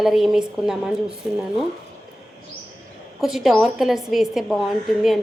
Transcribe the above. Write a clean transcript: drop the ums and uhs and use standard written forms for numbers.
Colour ఏం వేసుకుందామని చూస్తున్నాను. కొంచెం డార్క్ కలర్స్ వేస్తే బాగుంటుంది.